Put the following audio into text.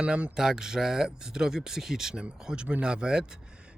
Nam także w zdrowiu psychicznym, choćby nawet